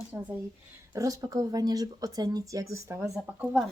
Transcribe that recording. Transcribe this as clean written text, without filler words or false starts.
Się za jej rozpakowywanie, żeby ocenić, jak została zapakowana.